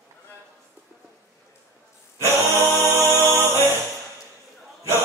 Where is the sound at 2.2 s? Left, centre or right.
Right.